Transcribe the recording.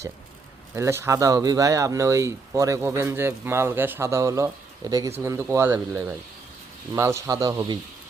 এলে সাদা হবি ভাই, আপনি ওই পরে কবেন যে মাল গায়ে সাদা হলো, এটা কিছু কিন্তু কোয়া যাবে না ভাই, মাল সাদা হবেই।